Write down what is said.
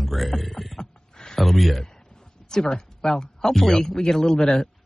Gray. That'll be it. Super. Well, hopefully we get a little bit of